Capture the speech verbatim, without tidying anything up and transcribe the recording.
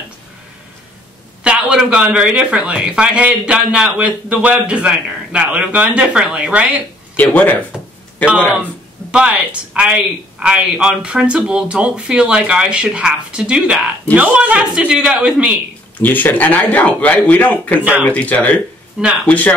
That would have gone very differently. If I had done that with the web designer, that would have gone differently, right? It would have. It would have. Um, but I, I, on principle, don't feel like I should have to do that. You No one has to do that with me. You shouldn't. And I don't, right? We don't confirm No. with each other. No. We share.